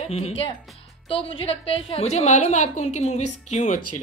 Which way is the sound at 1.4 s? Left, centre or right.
Left.